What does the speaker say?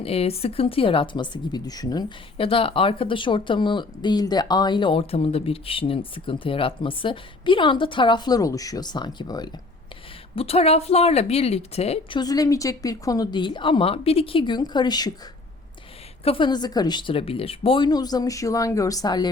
Sıkıntı yaratması gibi düşünün. Ya da arkadaş ortamı değil de aile ortamında bir kişinin sıkıntı yaratması. Bir anda taraflar oluşuyor sanki böyle. Bu taraflarla birlikte çözülemeyecek bir konu değil ama bir iki gün karışık. Kafanızı karıştırabilir. Boynu uzamış yılan görselleri.